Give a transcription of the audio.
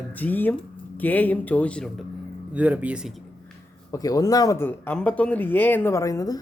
ജിയും കെയും ചോദിച്ചിട്ടുണ്ട് ഇതുവരെ PSCക്ക്. ഓക്കെ, ഒന്നാമത്തത് 51-ൽ എ എന്ന് പറയുന്നത്.